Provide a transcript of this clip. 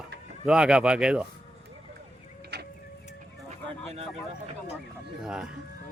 જો આગા ભાગે જો. હા.